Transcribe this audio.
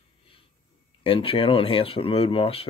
N-channel enhancement mode MOSFET.